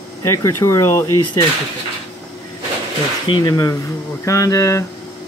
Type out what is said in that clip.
Equatorial East Africa. That's Kingdom of Wakanda.